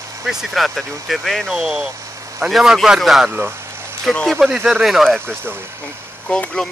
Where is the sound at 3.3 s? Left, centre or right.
Right.